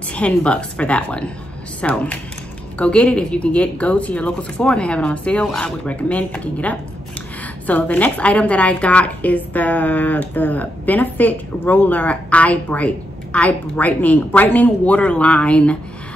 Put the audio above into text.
10 bucks for that one. So go get it if you can go to your local Sephora and they have it on sale. I would recommend picking it up. So the next item that I got is the Benefit Roller Eyebrightening Waterline.